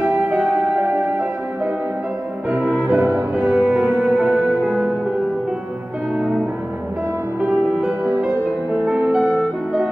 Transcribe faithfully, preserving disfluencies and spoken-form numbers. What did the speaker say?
(no speech)